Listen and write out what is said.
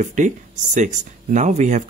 56. Now we have